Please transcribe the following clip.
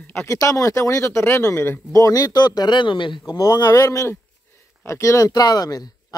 Aquí estamos en este bonito terreno, miren. Bonito terreno, miren. Como van a ver, miren. Aquí la entrada, miren.